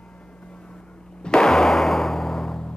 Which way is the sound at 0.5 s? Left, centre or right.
Left.